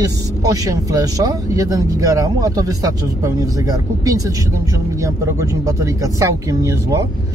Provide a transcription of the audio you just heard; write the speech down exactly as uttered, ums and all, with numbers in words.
Jest osiem flesza, jeden giga ramu, a to wystarczy zupełnie w zegarku. pięćset siedemdziesiąt miliamperogodzin bateryjka całkiem niezła.